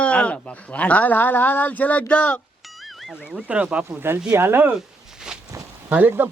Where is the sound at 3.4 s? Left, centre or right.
Right.